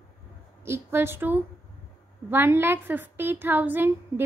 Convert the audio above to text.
equals to 1,50,000.